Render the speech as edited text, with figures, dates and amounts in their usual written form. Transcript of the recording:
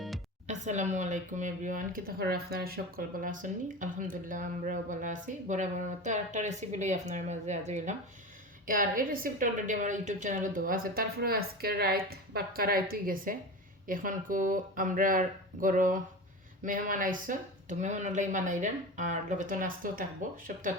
আসসালামু আলাইকুম এভরিওয়ান, কিতা খবর? আপনারা সকল ভালা আছইন নি? আলহামদুলিল্লাহ, আমরাও ভালা আছি। বরাবর মতো আরেকটা রেসিপি লই আপনার মাঝে হাজির অইলাম। আর এই রেসিপিটা অলরেডি আমার ইউটিউব চ্যানেলে দেওয়া আছে। তারপরে আজকে রাইত বাক্কা রাইত অই গেছে, এখন কো আমরার ঘরো মেহমান আইছইন, তো মেহমানর লাগি বানাইরাম, আর লগে তো নাস্তাও থাকবো, সবটা।